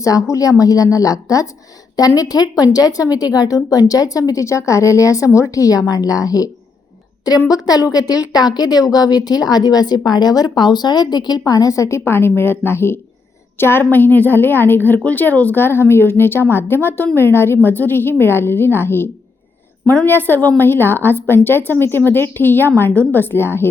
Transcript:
चाहूल या महिलांना लागताच त्यांनी थेट पंचायत समिती गाठून पंचायत समितीच्या कार्यालयासमोर ठिय्या मांडला आहे. त्र्यंबक तालुक्यातील टाके देवगाव येथील आदिवासी पाड्यावर पावसाळ्यात देखील पाण्यासाठी पाणी मिळत नाही. 4 महिने झाले आणि घरकुलच्या रोजगार हमी योजनेच्या माध्यमातून मिळणारी मजुरीही मिळालेली नाही. म्हणून या सर्व महिला आज पंचायत समितीमध्ये ठिय्या मांडून बसल्या आहेत.